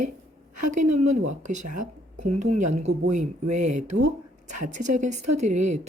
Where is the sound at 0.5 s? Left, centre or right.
Right.